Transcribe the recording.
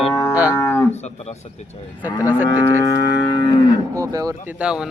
हा. 1747. 1747. कोब्यावरती दावण.